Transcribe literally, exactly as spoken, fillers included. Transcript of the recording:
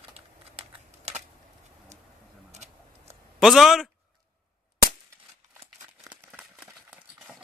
Pozor!